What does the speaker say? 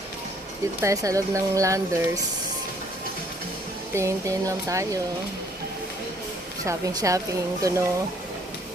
Dito tayo sa loob ng Landers. Tingin-tingin lang tayo. Shopping-shopping, kuno.